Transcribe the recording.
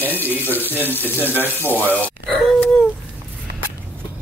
Can be, but it's in vegetable oil.